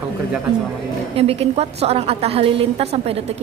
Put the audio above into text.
Aku kerjakan selama ini. Yang bikin kuat seorang Atta Halilintar sampai detik.